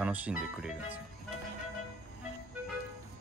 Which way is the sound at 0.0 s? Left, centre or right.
Centre.